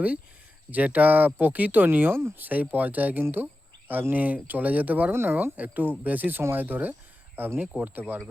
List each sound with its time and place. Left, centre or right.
0.7 s speech: right
2.4 s speech: right
3.3 s a sound: right
4.1 s speech: right
5.1 s speech: right